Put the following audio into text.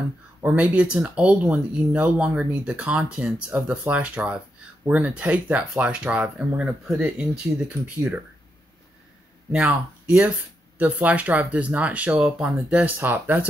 Or maybe it's an old one that you no longer need the contents of the flash drive. We're going to take that flash drive and we're going to put it into the computer. Now, if the flash drive does not show up on the desktop, that's